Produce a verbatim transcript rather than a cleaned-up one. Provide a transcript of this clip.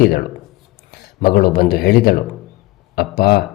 ಮಗಳು ಬಂದು ಹೇಳಿದಳು, ಅಪ್ಪ.